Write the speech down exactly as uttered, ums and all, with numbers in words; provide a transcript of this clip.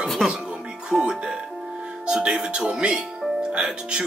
Wasn't gonna be cool with that. So David told me I had to choose.